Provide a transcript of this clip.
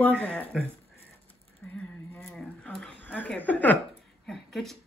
Love it. Yeah. Okay, buddy. Here, get you.